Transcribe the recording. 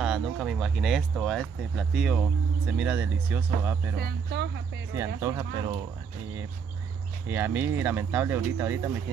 Nunca me imaginé esto, ¿va? Este platillo se mira delicioso, ¿va? Pero se antoja, pero se antoja, pero a mí lamentable ahorita me tiene.